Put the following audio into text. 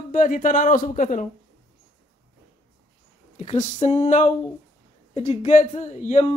የተራራው ስብከት ነው። የክርስትናው እድገት።